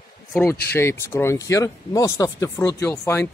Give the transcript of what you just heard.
Fruit shapes growing here. Most of the fruit you'll find.